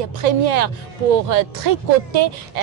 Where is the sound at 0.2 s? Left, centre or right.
Right.